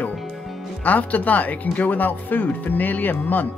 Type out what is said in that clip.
After that, it can go without food for nearly a month.